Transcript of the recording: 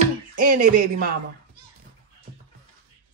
And they baby mama.